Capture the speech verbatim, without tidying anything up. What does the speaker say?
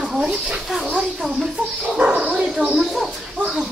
Αγόρι, το αγόρι το όμορφο, το αγόρι το όμορφο.